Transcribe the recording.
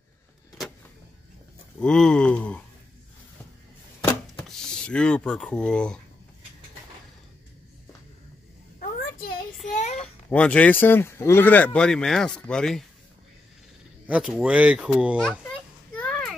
Ooh. Super cool. I want Jason. Want Jason? Ooh, look at that bloody mask, buddy. That's way cool. That's my.